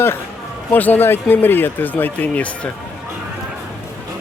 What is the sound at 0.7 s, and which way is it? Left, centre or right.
Speech, left.